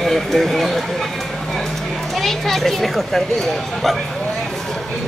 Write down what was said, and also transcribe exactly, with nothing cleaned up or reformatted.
Reflejos tardíos. Bueno.